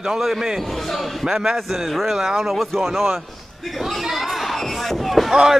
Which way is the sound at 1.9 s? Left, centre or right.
Centre.